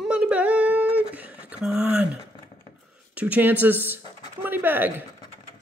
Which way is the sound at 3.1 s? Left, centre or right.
Centre.